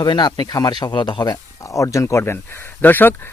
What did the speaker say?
হবে না, আপনি খামারে সফলতা হবে অর্জন করবেন। দর্শক,